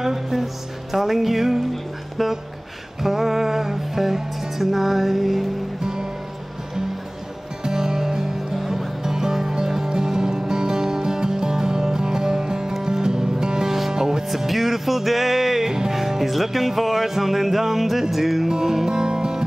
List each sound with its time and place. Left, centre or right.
0.0 s music: centre
7.6 s music: centre
13.7 s music: centre
13.9 s music: right
14.3 s music: centre
15.6 s music: right
15.9 s music: centre
18.5 s music: centre